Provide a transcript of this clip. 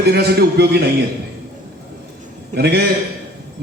देण्यासाठी उपयोगी नाही आहेत, कारण की.